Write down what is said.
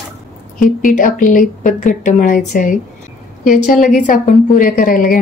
हे पीठ आपल्याला इतपत घट्ट मळायचे आहे. याच्या लगेच आपण पुऱ्या करायला घेणार.